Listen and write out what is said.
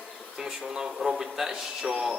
Тому що вона робить те, що